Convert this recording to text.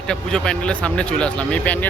একটা পুজো প্যান্ডেলের সামনে চলে আসলাম। এই প্যান্ডেল।